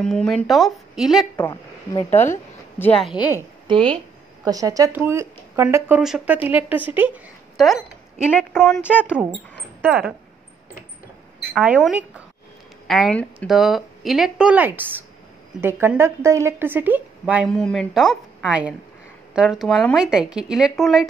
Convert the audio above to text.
Movement of electron. Metal जे आहे ते कशाच्या थ्रू कंडक्ट करू शकतात इलेक्ट्रिसिटी? तर इलेक्ट्रॉनच्या थ्रू. तर ionic and the electrolytes, they conduct the electricity by movement of ion. तर तुम्हाला माहीत आहे की इलेक्ट्रोलाइट्स.